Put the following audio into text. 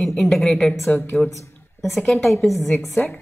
in integrated circuits. The second type is zigzag.